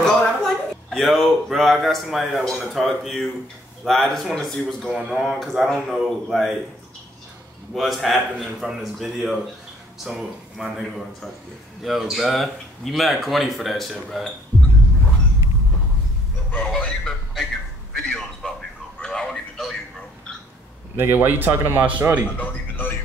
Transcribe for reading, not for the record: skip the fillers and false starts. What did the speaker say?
Go and I'm like, yo, bro, I got somebody that want to talk to you. Like, I just want to see what's going on because I don't know, like, what's happening from this video. So my nigga want to talk to you. Yo, bruh, you mad corny for that shit, bruh. Bro, why you making videos about me, though, bro? I don't even know you, bro. Nigga, why you talking to my shorty? I don't even know you.